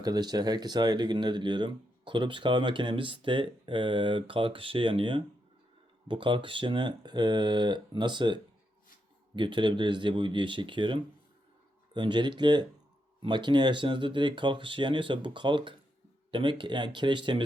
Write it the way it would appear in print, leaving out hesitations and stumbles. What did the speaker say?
Arkadaşlar, herkese hayırlı günler diliyorum. Krups kahve makinemiz de kalkışı yanıyor. Bu kalkışını nasıl götürebiliriz diye bu videoyu çekiyorum. Öncelikle makine açtığınızda direkt kalkışı yanıyorsa bu kalk demek, yani kireç.